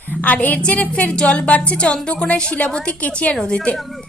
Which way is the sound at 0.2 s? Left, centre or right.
Left.